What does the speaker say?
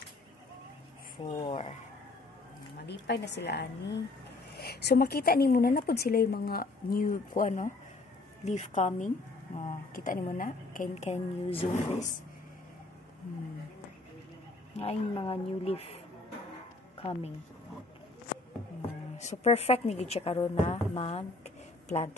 Four. Malipay na sila ani. So makita nimo na napod sila yung mga new ko ano, leaf coming. Oh, kita nimo na. Can you zoom this? Ay, mga new leaf coming. So perfect ni gid siya karon na mag plant.